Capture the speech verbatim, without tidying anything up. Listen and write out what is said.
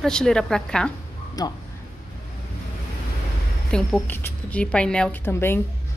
Prateleira pra cá, ó. Tem um pouquinho tipo de painel aqui também.